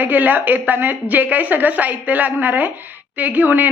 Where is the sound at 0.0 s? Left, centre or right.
Right.